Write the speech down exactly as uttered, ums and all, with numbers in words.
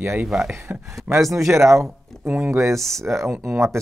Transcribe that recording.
E aí vai. Mas no geral, um inglês, eh, uma pessoa